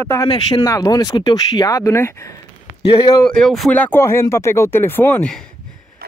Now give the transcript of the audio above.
Tava mexendo na lona, escutei o chiado, né? E aí eu fui lá correndo pra pegar o telefone.